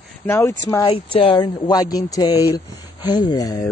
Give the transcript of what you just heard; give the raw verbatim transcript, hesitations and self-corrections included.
Now it's my turn, wagging tail. Hello.